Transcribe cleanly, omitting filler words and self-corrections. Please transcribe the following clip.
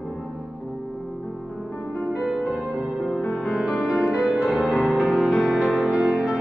(no speech)